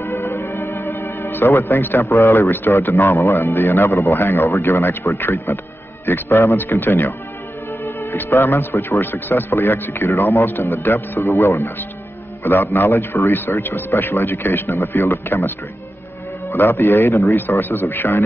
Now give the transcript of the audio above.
So with things temporarily restored to normal and the inevitable hangover given expert treatment, the experiments continue. Experiments which were successfully executed almost in the depths of the wilderness, without knowledge for research or special education in the field of chemistry, without the aid and resources of shining.